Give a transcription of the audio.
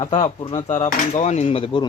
आता हा पूर्ण चारा आपण गव्हाणींमध्ये भरून.